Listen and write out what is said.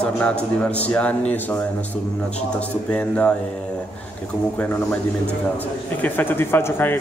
Tornato diversi anni, è una città stupenda e che comunque non ho mai dimenticato. E che effetto ti fa giocare